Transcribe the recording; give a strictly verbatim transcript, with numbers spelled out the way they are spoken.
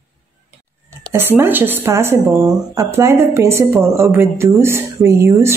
As much as possible, apply the principle of reduce, reuse,